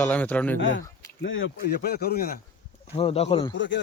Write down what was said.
चला मित्रांनो, इकडे. नाही, हे पहिलं करून घ्या ना. हो, दाखवलं ना. पुरं केलं.